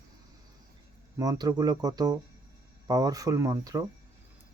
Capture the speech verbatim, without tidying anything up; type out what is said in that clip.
মন্ত্রগুলো কত পাওয়ারফুল মন্ত্র।